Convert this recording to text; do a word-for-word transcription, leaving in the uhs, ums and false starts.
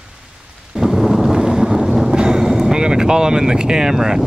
I'm gonna call him in the camera.